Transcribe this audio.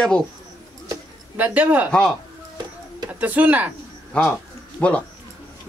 देबो। देबो? हाँ। तो सुना। हाँ बोला।